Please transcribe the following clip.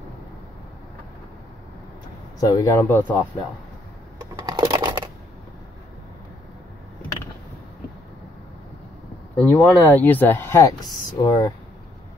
So we got them both off now. And you want to use a hex or